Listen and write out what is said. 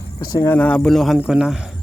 Kasi nga naabunuhan ko na.